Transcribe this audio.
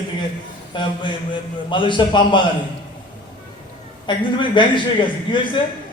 থেকে মালয়েশিয়ার পাম বাগানে একদিন ভ্যানিশ হয়ে গেছে। কি হয়েছে?